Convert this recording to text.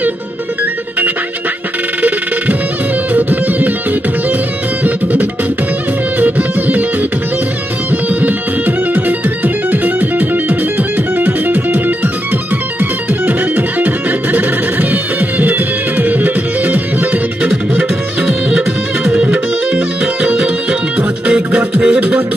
गते गते।